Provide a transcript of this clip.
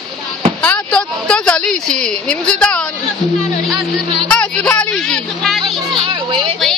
啊，多少利息？你们知道？20%利息。 20%利息。